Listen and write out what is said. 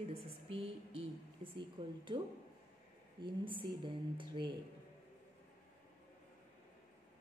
This is PE is equal to incident ray.